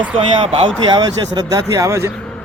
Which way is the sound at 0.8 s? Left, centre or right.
Right.